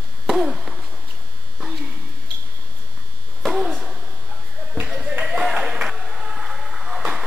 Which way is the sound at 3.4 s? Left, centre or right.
Centre.